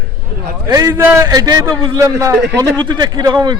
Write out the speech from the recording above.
এই যে এটাই তো বুঝলেন না অনুভূতিটা কিরকম।